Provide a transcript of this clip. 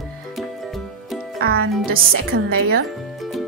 And the second layer.